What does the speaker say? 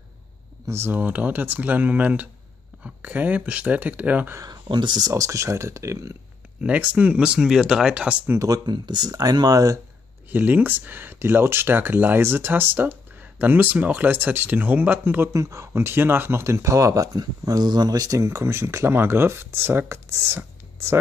So, dauert jetzt einen kleinen Moment. Okay, bestätigt er und es ist ausgeschaltet. Im nächsten müssen wir drei Tasten drücken. Das ist einmal hier links die Lautstärke leise Taste. Dann müssen wir auch gleichzeitig den Home-Button drücken und hiernach noch den Power-Button. Also so einen richtigen komischen Klammergriff. Zack, zack, zack.